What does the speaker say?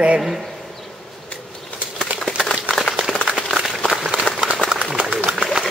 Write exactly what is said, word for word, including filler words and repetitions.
Even.